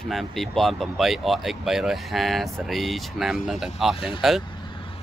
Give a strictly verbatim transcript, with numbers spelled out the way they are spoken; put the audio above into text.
ឆ្នាំពីរពាន់ប្រាំបី R X បីរយហាសិប ស៊េរីឆ្នាំនឹងទាំងអស់អញ្ចឹងទៅ។